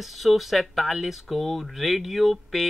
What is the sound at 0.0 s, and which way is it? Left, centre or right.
Speech, centre.